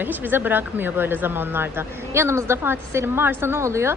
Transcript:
Hiç bize bırakmıyor böyle zamanlarda. Yanımızda Fatih Selim varsa ne oluyor?